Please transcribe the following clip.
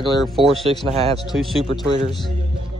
Regular 4 6.5s, 2 super tweeters.